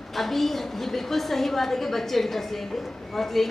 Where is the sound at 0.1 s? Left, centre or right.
Centre.